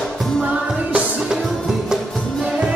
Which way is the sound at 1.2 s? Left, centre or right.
Centre.